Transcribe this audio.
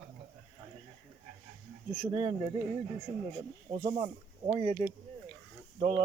Düşüneyim dedi. İyi düşün dedim. O zaman 17 dolar.